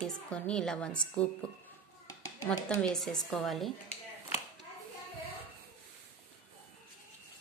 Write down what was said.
తీసుకొని ఇలా 1 స్కూప్ మొత్తం వేసేసుకోవాలి.